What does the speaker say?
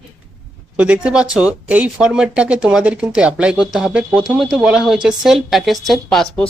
তো দেখতে পাচ্ছ, এই ফরম্যাটটাকে তোমাদের কিন্তু অ্যাপ্লাই করতে হবে। প্রথমে তো বলা হয়েছে self attested passport.